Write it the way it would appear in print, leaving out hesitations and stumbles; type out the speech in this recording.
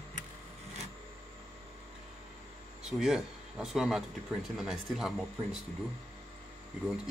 So yeah, that's where I'm at with the printing, and I still have more prints to do. You don't